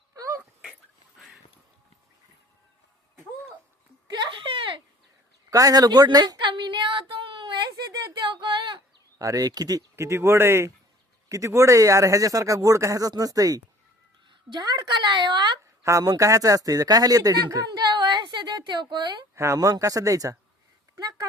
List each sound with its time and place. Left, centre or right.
0.2 s dog: right
4.1 s a sound: right
5.5 s a sound: right
8.1 s female singing: right
9.1 s speech: right
9.9 s speech: right
14.3 s a woman's voice: right
15.8 s speech: right
19.5 s speech: right
20.9 s a sound: right